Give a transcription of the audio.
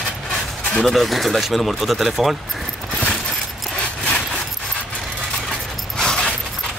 Bună, drăguță, îmi dai și mie numărul tău de telefon?